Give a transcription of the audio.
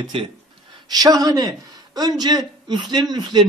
Şahane. Önce üstlerin üstlerini